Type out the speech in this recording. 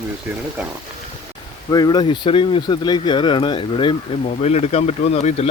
മ്യൂസിയങ്ങൾ കാണാം. അപ്പോൾ ഇവിടെ ഹിസ്റ്ററി മ്യൂസിയത്തിലേക്ക് കയറുകയാണ്. ഇവിടെയും മൊബൈൽ എടുക്കാൻ പറ്റുമോ അറിയത്തില്ല.